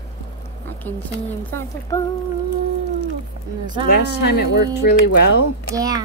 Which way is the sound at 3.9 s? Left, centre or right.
Left.